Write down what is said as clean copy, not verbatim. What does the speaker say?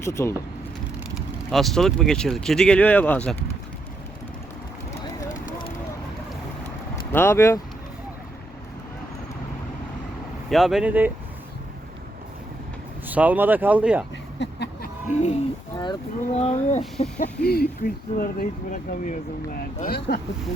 Tutuldu. Hastalık mı geçirdi? Kedi geliyor ya bazen. Ne yapıyor? Ya beni de salmada kaldı ya. Ertuğrul abi. Kuşçuları da hiç bırakamıyorsun be Ertuğrul.